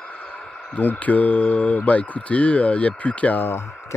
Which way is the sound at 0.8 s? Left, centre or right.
Left.